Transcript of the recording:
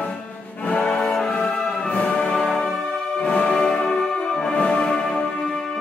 (no speech)